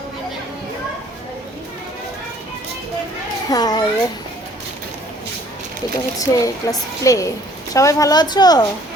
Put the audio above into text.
আর এটা হচ্ছে class play. সবাই ভালো আছো?